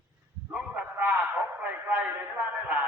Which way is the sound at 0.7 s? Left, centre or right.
Right.